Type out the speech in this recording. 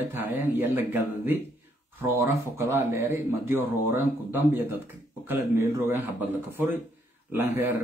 Taayeen yalla gadadi roora fokadaa leeri madiyo rooreen ku dambiya dadka kaled meel rogaan habadla ka furi lan reer.